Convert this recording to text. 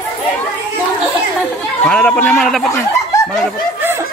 Mana dapatnya? Mana dapatnya? Mana dapat?